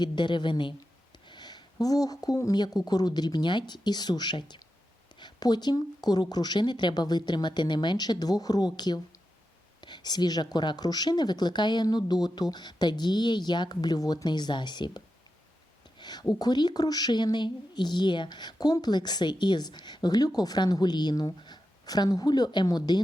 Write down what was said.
Від деревини. Вогку м'яку кору дрібнять і сушать. Потім кору крушини треба витримати не менше 2 років. Свіжа кора крушини викликає нудоту та діє як блювотний засіб. У корі крушини є комплекси із глюкофрангуліну, франгульоемодину.